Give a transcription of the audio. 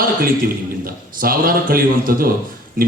ಕಲಿತೀವಿ ನಿಮ್ಮಿಂದ, ಸಾವಿರಾರು ಕಲಿಯುವಂಥದ್ದು. ನಿಮ್ಮ.